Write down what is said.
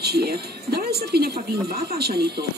GF dahil sa pinapaging bata siya nito.